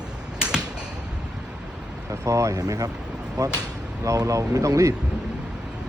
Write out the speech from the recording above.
ค่อยๆเห็นไหมครับ เพราะ เราไม่ต้องรีบ